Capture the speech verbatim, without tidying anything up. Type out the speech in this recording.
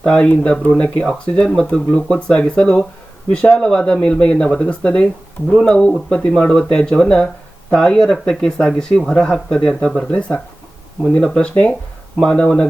ತಾಯಿಯಿಂದ ಭ್ರೂಣಕ್ಕೆ ಆಕ್ಸಿಜನ್ ಮತ್ತು ಗ್ಲೂಕೋಸ್ ಸಾಗಿಸಲು ವಿಶಾಲವಾದ ಮೇಲ್ಮೈಯನ್ನು ಒದಗಿಸ್ತದೆ. ಭ್ರೂಣವು ಉತ್ಪತ್ತಿ ಮಾಡುವ ತ್ಯಾಜ್ಯವನ್ನು ತಾಯಿಯ ರಕ್ತಕ್ಕೆ ಸಾಗಿಸಿ ಹೊರಹಾಕ್ತದೆ ಅಂತ ಬರೆದ್ರೆ ಸಾಕು. ಮುಂದಿನ ಪ್ರಶ್ನೆ, ಮಾನವನ.